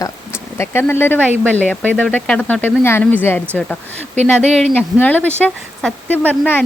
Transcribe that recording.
ഇതൊക്കെ നല്ലൊരു വൈബല്ലേ. അപ്പോൾ ഇതവിടെ കിടന്നോട്ടെ എന്ന് ഞാനും വിചാരിച്ചു കേട്ടോ. പിന്നെ അത് കഴിഞ്ഞ് ഞങ്ങൾ പക്ഷേ സത്യം പറഞ്ഞാൽ.